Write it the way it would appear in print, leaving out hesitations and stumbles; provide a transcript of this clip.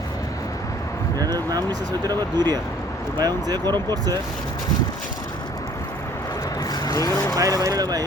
ব্র্যান্ডের নাম নিচ্ছে সৌদি আরবের দুরিয়া। তো ভাই এখন যে গরম পড়ছে, এই গরমে বাইরে বাইরে ভাই।